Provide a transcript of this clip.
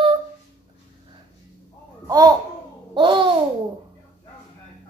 Oh! Oh!